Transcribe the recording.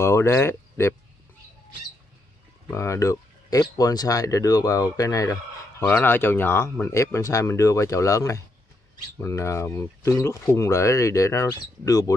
Bộ đế đẹp và được ép bonsai để đưa vào cái này rồi. Hồi đó nó ở chậu nhỏ, mình ép bonsai mình đưa vào chậu lớn này, mình tưới nước phun để đi để nó đưa bộ.